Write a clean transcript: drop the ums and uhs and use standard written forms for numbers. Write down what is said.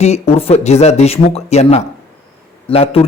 उर्फ जिजा देशमुख यांना लातूर.